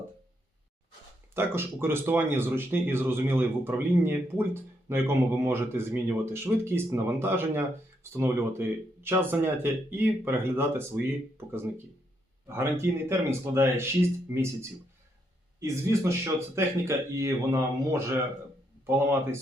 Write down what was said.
Також у користуванні зручний і зрозумілий в управлінні пульт, на якому ви можете змінювати швидкість, навантаження, встановлювати час заняття і переглядати свої показники. Гарантійний термін складає 6 місяців. І звісно, що це техніка і вона може поламатись.